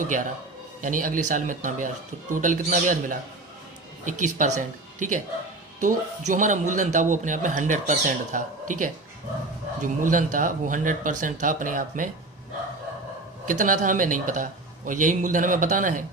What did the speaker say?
यानी अगले साल में इतना ब्याज, तो टोटल कितना ब्याज मिला, 21%, ठीक है। तो जो हमारा मूलधन था वो अपने आप में 100% था, ठीक है। जो मूलधन था वो 100% था अपने आप में, कितना था हमें नहीं पता, और यही मूलधन हमें बताना है।